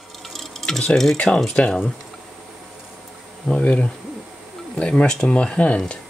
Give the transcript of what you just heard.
So if he calms down, I might be able to let him rest on my hand.